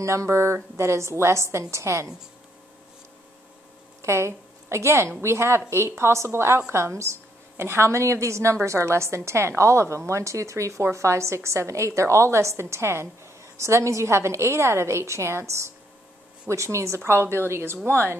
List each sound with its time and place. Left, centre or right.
0.0 s a woman's voice: right
4.0 s a woman's voice: right